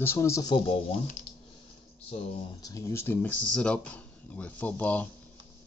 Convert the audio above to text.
This one is a football one. So he usually mixes it up with football.